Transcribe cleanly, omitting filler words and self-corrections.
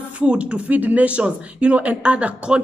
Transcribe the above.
Food to feed nations, and other.